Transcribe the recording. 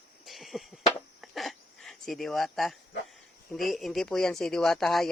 Si Diwata. Hindi po yan si Diwata ha.